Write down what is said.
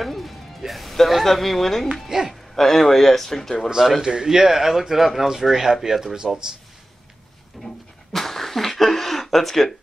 Yeah. That was that me winning? Yeah. Anyway, yeah, sphincter. What about it? Sphincter. Yeah, I looked it up and I was very happy at the results. That's good.